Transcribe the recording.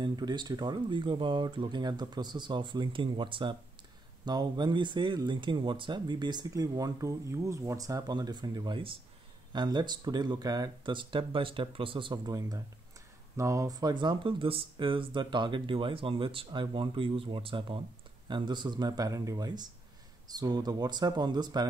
In today's tutorial, we go about looking at the process of linking WhatsApp. Now, when we say linking WhatsApp, we basically want to use WhatsApp on a different device. And let's today look at the step-by-step process of doing that. Now, for example, this is the target device on which I want to use WhatsApp on, and this is my parent device. So the WhatsApp on this parent